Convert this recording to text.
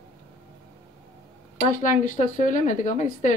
Başlangıçta söylemedik ama ister.